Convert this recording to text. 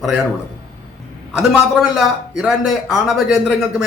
പറയാനുള്ളത്. അത് മാത്രമല്ല, ഇറാന്റെ ആണവ കേന്ദ്രങ്ങൾക്ക്.